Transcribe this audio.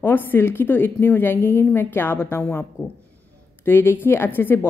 और सिल्की तो इतने हो जाएंगे कि मैं क्या बताऊँ आपको। तो ये देखिए अच्छे से।